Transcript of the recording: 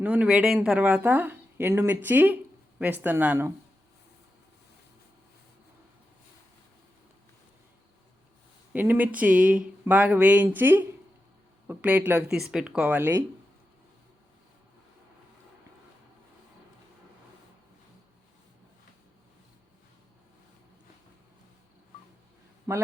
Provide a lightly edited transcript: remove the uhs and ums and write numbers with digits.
నూనె వేడైన తర్వాత ఎండుమిర్చి వేస్తున్నాను. ఎండుమిర్చి బాగా వేయించి ఒక ప్లేట్లోకి తీసి పెట్టుకోవాలి. మళ్ళీ.